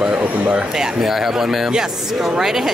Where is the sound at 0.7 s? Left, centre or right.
Centre.